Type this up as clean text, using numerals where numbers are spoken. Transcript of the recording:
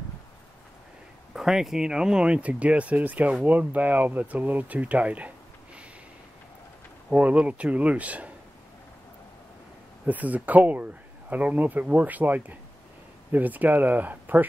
Cranking, I'm going to guess that it's got one valve that's a little too tight or a little too loose. This is a Kohler. I don't know if it works like if it's got a pressure.